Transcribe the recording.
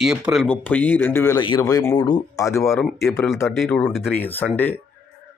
April 30, 2023 ఆదివారం, April 30, 2023 Sunday.